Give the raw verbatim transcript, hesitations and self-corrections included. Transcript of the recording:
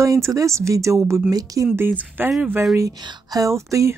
So in today's video, we'll be making this very very healthy.